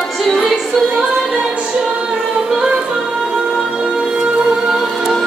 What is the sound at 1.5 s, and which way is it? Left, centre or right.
Music, right.